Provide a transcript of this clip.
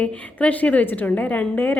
Crush ചെയ്ത് വെച്ചിട്ടുണ്ട്. രണ്ട്.